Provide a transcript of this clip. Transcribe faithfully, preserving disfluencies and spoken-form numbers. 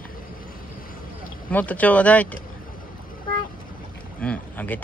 もっとちょうだいって。うん、あげて。